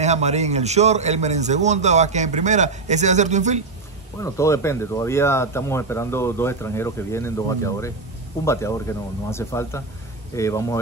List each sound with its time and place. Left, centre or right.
0.0 s a man's voice: centre
4.2 s speech: centre